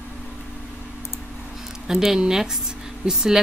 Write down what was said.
And then next, you select